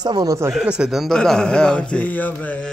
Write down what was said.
Stavo notando che questo è Dan Da Dan, No, sì, vabbè.